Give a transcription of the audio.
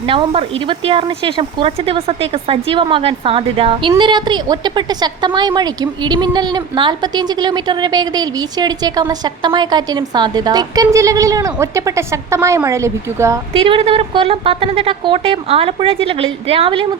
November 26-ന് ശേഷം കുറച്ച് ദിവസത്തേക്ക് സജീവമാകാൻ സാധ്യത. ഇന്ന് രാത്രി ഒറ്റപ്പെട്ട ശക്തമായ മഴയ്ക്കും ഇടിമിന്നലിനും 45 കിലോമീറ്റർ വരെ വേഗതയിൽ വീശിയടിച്ചേക്കാവുന്ന ശക്തമായ കാറ്റിനും സാധ്യത. തെക്കൻ ജില്ലകളിലാണ് ഒറ്റപ്പെട്ട ശക്തമായ മഴ ലഭിക്കുക. തിരുവനന്തപുരം, കൊല്ലം, പത്തനംതിട്ട, കോട്ടയം, ആലപ്പുഴ ജില്ലകളിൽ രാവിലെ മുതൽ